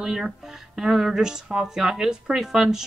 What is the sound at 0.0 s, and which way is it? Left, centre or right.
Speech, centre.